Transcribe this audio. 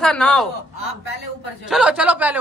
ना हो। आप पहले ऊपर चलो। चलो चलो पहले।